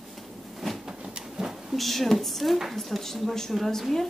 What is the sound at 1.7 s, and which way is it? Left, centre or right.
A woman's voice, centre.